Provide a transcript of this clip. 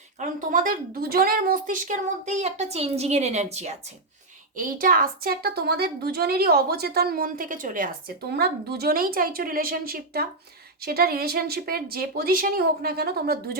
কারণ তোমাদের দুজনের মস্তিষ্কের মধ্যেই একটা চেঞ্জিংয়ের এনার্জি আছে। এইটা আসছে একটা তোমাদের দুজনেরই অবচেতন মন থেকে চলে আসছে। তোমরা দুজনেই চাইছো রিলেশনশিপটা, সেটা রিলেশনশিপের যে পজিশনই হোক না কেন, তোমরা দুজন।